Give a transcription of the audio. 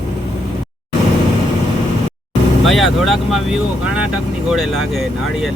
ભાઈ, આ થોડાકમાં વ્યૂ કર્ણાટકની ઘોડે લાગે, નાળિયેર.